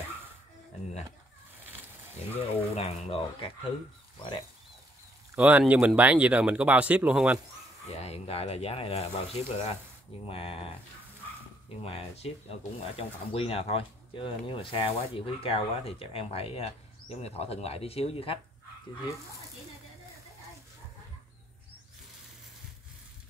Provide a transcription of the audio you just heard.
Anh nè, những cái u nằng đồ các thứ quá đẹp. Ủa anh, như mình bán vậy rồi mình có bao ship luôn không anh? Dạ hiện tại là giá này là bao ship rồi đó, nhưng mà ship cũng ở trong phạm vi nào thôi, chứ nếu mà xa quá chi phí cao quá thì chắc em phải giống như thỏa thuận lại tí xíu với khách tí xíu.